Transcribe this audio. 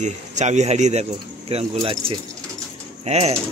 চাবি হারিয়ে দেখো কিরম গোলাচ্ছে। হ্যাঁ।